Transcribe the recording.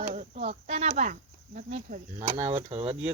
ટોકતા ના પા નક નહીં ઠરી. ના ના, હવે ઠરવા દઈએ.